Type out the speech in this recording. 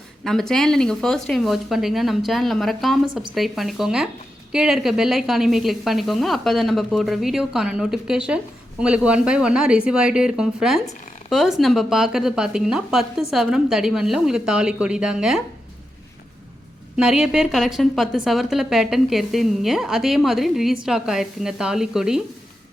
நம்ம சேனலை நீங்கள் first time watch பண்ணுறீங்கன்னா நம்ம சேனலை மறக்காமல் சப்ஸ்கிரைப் பண்ணிக்கோங்க. கீழே இருக்க பெல் ஐக்கானையுமே கிளிக் பண்ணிக்கோங்க. அப்போ தான் நம்ம போடுற வீடியோக்கான நோட்டிஃபிகேஷன் உங்களுக்கு ஒன் பை ஒன்னாக ரிசீவ் ஆகிட்டே இருக்கும். ஃப்ரெண்ட்ஸ், ஃபர்ஸ்ட் நம்ம பார்க்குறது பார்த்தீங்கன்னா 10 சவரம் தடிமனில் உங்களுக்கு தாலி கொடி தாங்க. நிறைய பேர் கலெக்ஷன் 10 சவரத்தில் பேட்டர்ன் கேட்டிருந்தீங்க. அதே மாதிரி ரீஸ்டாக் ஆயிருக்குங்க தாலி கொடி.